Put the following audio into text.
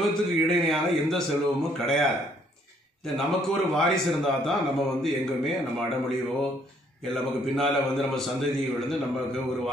செல்வத்துக்கு இடையான எந்த செல்வமும் கிடையாது. இந்த நமக்கு ஒரு வாரிசு இருந்தால் தான் நம்ம வந்து எங்குமே நம்ம அடமொழியோ இல்லை நமக்கு பின்னால் வந்து நம்ம சந்ததி வந்து நமக்கு ஒரு.